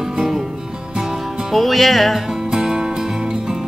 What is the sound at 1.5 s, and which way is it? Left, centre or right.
Music, centre.